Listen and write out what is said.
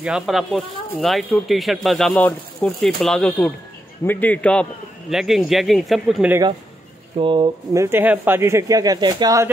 यहाँ पर आपको night suit, T shirt, पजामा और kurti, palazzo suit, midi, top, legging, jegging सब कुछ मिलेगा। तो मिलते हैं पाजी से, क्या कहते हैं, क्या हाल?